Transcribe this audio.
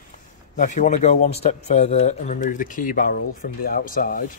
Now if you want to go one step further and remove the key barrel from the outside,